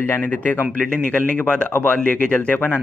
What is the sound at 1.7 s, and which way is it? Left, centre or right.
Speech, left.